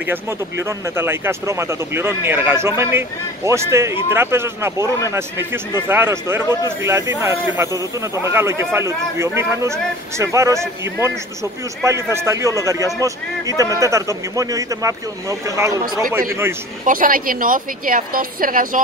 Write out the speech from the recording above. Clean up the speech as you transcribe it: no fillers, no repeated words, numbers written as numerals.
Λογαριασμό τον πληρώνουν τα λαϊκά στρώματα, τον πληρώνουν οι εργαζόμενοι, ώστε οι τράπεζες να μπορούν να συνεχίσουν το θεάρρωστο έργο τους, δηλαδή να χρηματοδοτούν το μεγάλο κεφάλαιο τους βιομήχανους σε βάρος ημών, στους οποίους πάλι θα σταλεί ο λογαριασμός είτε με τέταρτο μνημόνιο είτε με όποιον άλλο τρόπο επινοήσουν. Πώς ανακοινώθηκε αυτό στους εργαζόμενους;